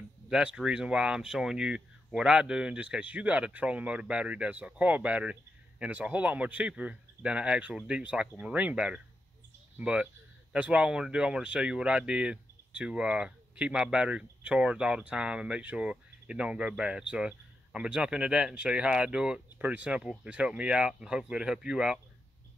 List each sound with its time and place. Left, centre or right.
0.3 s speech: centre